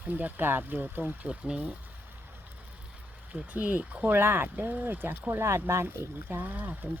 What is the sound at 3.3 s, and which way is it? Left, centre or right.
Speech, right.